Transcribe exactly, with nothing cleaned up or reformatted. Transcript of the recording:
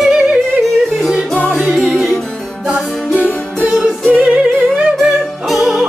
Dass ich versiebe.